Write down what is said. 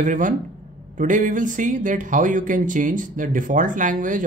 Everyone, today we will see that how you can change the default language.